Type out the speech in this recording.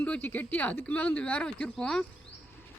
வச்சு கட்டி அதுக்கு மேலே இந்த வேற வச்சுருப்போம்.